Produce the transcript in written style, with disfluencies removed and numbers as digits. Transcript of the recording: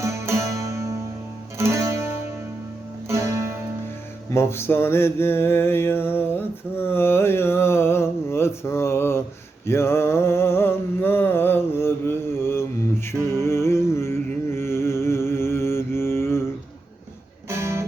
Mapshanede yata yata yanlarım çürüdü.